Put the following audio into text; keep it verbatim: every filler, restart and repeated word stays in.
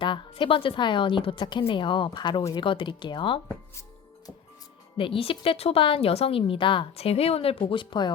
세 번째 사연이 도착했네요. 바로 읽어드릴게요. 네, 이십 대 초반 여성입니다. 재회운을 보고 싶어요.